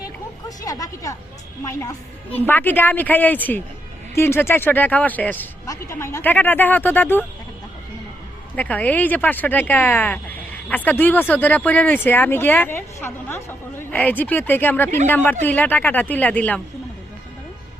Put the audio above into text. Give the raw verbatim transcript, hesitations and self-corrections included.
খুব খুশি, আর বাকিটা মাইনাস। বাকিটা আমি খাইয়াইছি, তিনশো চারশো টাকা খাওয়া শেষ। বাকিটা মাইনাস। টাকাটা দেখাও তো দাদু, দেখো এই যে পাঁচশো টাকা আজকে দুই বছর ধরে পড়ে রয়েছে। আমি গিয়া সাধনা সফল হইল। এই জিপিও থেকে আমরা পিন নাম্বার তুইলা টাকাটা তুইলা দিলাম।